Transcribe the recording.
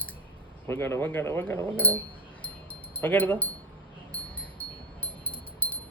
વગાડો, વગાડો, વગાડો, વગાડો, વગાડ દો.